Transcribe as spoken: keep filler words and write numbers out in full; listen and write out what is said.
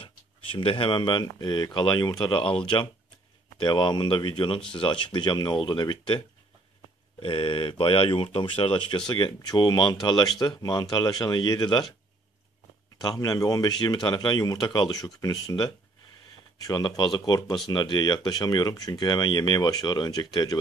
Şimdi hemen ben e, kalan yumurtaları alacağım. Devamında videonun size açıklayacağım ne oldu ne bitti. E, bayağı yumurtlamışlardı açıkçası. Çoğu mantarlaştı. Mantarlaşanı yediler. Tahminen bir on beş yirmi tane falan yumurta kaldı şu küpün üstünde. Şu anda fazla korkmasınlar diye yaklaşamıyorum. Çünkü hemen yemeye başlıyorlar önceki tecrübe.